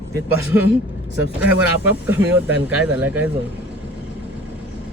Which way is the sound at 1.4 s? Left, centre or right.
Centre.